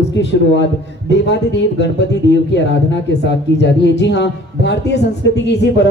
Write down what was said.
उसकी शुरुआत देवाधिदेव गणपति देव की आराधना के साथ की जाती है। जी हाँ, भारतीय संस्कृति की इसी।